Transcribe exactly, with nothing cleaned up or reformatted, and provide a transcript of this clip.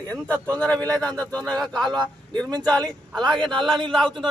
ఎంత తొందరగా వీలైతే అంత తొందరగా కాలువ నిర్మించాలి. అలాగే నల్ల నీళ్ళు తాగుతున్నారు.